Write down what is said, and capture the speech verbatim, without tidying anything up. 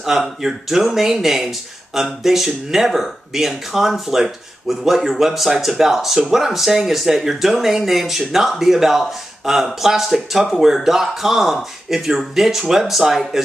Um, your domain names, um, they should never be in conflict with what your website's about. So what I'm saying is that your domain name should not be about uh, plastic tupperware dot com if your niche website is